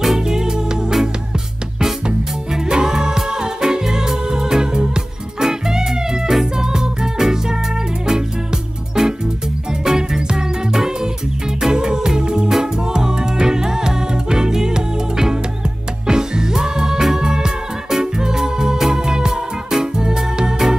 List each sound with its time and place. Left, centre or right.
0.2 s music: centre
2.5 s music: centre
9.0 s music: centre